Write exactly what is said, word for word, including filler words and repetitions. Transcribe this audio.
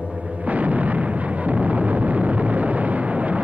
(no speech)